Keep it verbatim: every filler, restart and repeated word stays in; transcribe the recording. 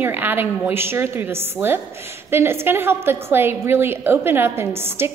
You're adding moisture through the slip, then it's gonna help the clay really open up and stick.